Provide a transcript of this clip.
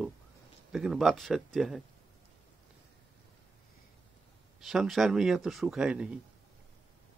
लेकिन बात सत्य है। संसार में यह तो सुख है नहीं।